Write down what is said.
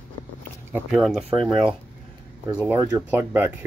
Up here on the frame rail, there's a larger plug back here.